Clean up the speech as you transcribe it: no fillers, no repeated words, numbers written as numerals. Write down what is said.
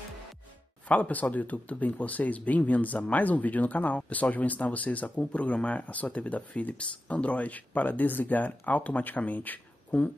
Fala pessoal do YouTube, tudo bem com vocês? Bem-vindos a mais um vídeo no canal. Pessoal, hoje eu vou ensinar vocês a como programar a sua TV da Philips Android para desligar automaticamente com